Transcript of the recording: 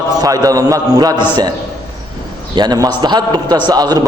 Faydalanmak murad ise, yani maslahat noktası ağır.